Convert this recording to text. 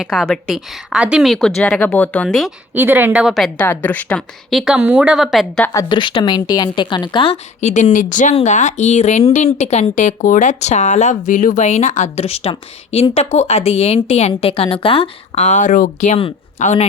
కాబట్టి అది మీకు జరగబోతోంది. ఇది రెండవ పెద్ద అదృష్టం. ఇక మూడవ పెద్ద అదృష్టం ఏంటి అంటే కనుక, ఇది నిజంగా ఈ రెండింటికంటే కూడా చాలా విలువైన అదృష్టం. ఇంతకు అది ఏంటి అంటే కనుక ఆరోగ్యం. అవునండి.